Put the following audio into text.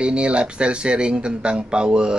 Ini lifestyle sharing tentang power.